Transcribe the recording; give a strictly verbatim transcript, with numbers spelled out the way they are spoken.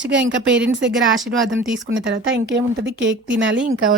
ఇంకా పేరెంట్స్ దగ్గర ఆశీర్వాదం తీసుకున్న తర్వాత ఇంకేముంటుంది, కేక్ తినాలి. ఇంకా.